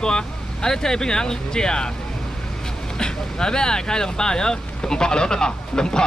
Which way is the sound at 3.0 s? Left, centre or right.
Left.